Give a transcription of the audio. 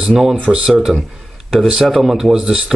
Known for certain that the settlement was destroyed.